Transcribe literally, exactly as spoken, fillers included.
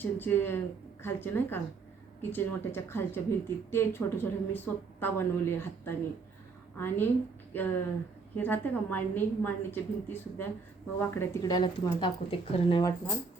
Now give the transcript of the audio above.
किचनचे खालचे नाही का, किचन ओट्याच्या खालच्या भिंती, ते छोटे छोटे मी स्वतः बनवले हाताने. आणि हे राहते का मांडणी, मांडणीच्या भिंतीसुद्धा वाकड्या तिकड्याला तुम्हाला दाखवते, खरं नाही वाटणार.